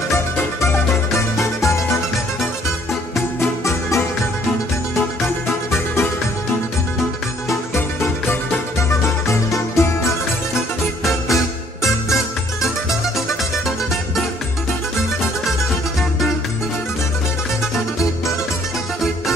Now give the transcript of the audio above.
(no speech)